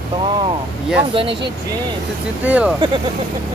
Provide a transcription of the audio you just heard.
Oh, yes. Wong duweni siji. Siji til.